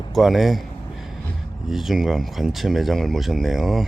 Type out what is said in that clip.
관에 이중관 관체 매장을 모셨네요.